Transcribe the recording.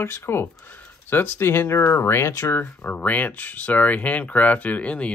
Looks cool. So that's the Hinderer Rancher, or Ranch, sorry, handcrafted in the